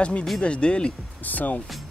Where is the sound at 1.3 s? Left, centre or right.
Left.